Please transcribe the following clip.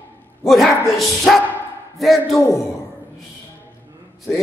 would have to shut their doors. See,